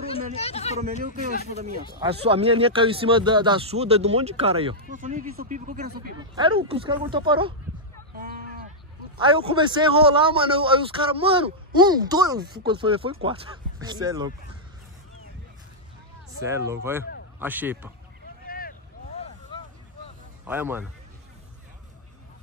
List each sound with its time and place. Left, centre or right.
0.1 s speech: centre
1.1 s speech: right
6.1 s speech: centre
9.2 s speech: centre
16.3 s speech: centre
18.5 s vehicle: left
19.5 s vehicle: centre
20.4 s speech: centre